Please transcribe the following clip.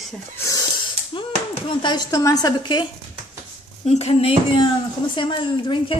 Que vontade de tomar, sabe o quê? Um Canadian, como se chama o drink?